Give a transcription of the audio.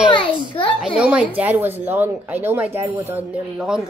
My goodness. I know my dad was long. I know my dad was on there longer.